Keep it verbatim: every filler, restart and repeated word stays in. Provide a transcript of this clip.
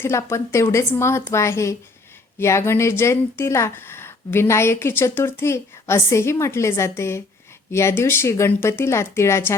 पण तेवढेच महत्त्व आहे. या गणेश जयंतीला विनायकी चतुर्थी असेही म्हटले जाते. या दिवशी गणपतीला तिळाच्या.